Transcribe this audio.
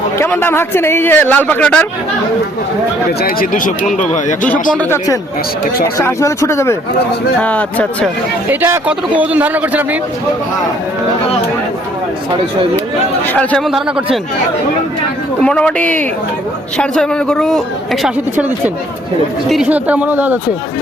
কেমন দাম হাঁকছেন এই যে লাল পাকড়াটার? এটা চাইছি 215 ভাই। 215 চাচ্ছেন? 180 হলে ছুটে যাবে। আচ্ছা আচ্ছা, এটা কতটুকু ওজন ধারণা করছেন আপনি? 6.5 মণ। 6.5 মণ ধারণা করছেন। তো মোটামুটি 6.5 মণের গরু 180-তে ছেড়ে দিচ্ছেন, 30,000 টাকা মনেও দেওয়া যাচ্ছে।